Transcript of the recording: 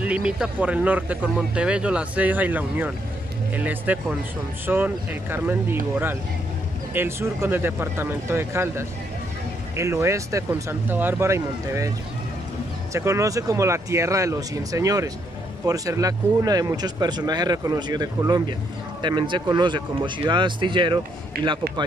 Limita por el norte con Montebello, La Ceja y La Unión, el este con Sonsón, el Carmen de Viboral, el sur con el departamento de Caldas, el oeste con Santa Bárbara y Montebello. Se conoce como la tierra de los 100 señores, por ser la cuna de muchos personajes reconocidos de Colombia. También se conoce como Ciudad Astillero y la